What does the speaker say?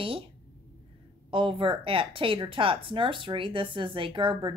Over at Tater Tots Nursery. This is a Gerber